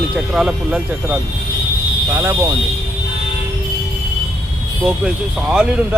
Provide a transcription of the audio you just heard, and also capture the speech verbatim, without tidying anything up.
చక్రాల పుల్లల చక్రాలు చాలా బాగుంది. Spoke wheels solid ఉంటుంది.